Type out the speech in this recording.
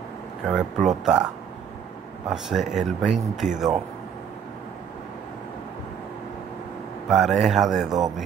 Que va a explotar. Va a ser el 22. Pareja de dos, mi.